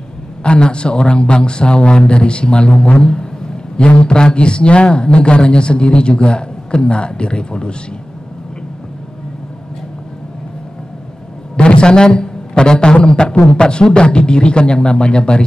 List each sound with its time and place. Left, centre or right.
0.4 s a man's voice: left
11.5 s a man's voice: left